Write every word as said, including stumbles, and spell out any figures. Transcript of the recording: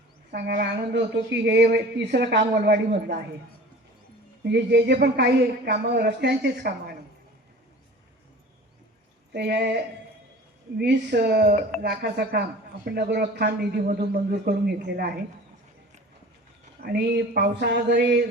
सांगायला आनंद होतो की हे तिसरं काम वलवाडीमधलं आहे. म्हणजे जे जे पण काही कामं रस्त्यांचेच कामं आहे, तर हे वीस अ, लाखाचं काम आपण नगरोत्थान निधीमधून मंजूर करून घेतलेलं आहे. आणि पावसाळा जरी.